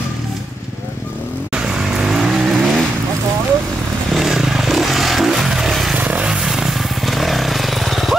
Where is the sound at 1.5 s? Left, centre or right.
Centre.